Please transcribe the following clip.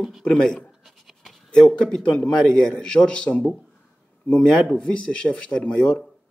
Primeiro, é o capitão de mar e guerra Jorge Sambu, nomeado vice-chefe de Estado-Maior.